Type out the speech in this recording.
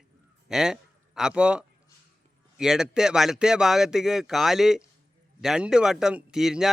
അപ്പോൾ വലത്തെ ഭാഗത്തേക്ക് കാല് 2 വട്ടം തിരിഞ്ഞാൽ.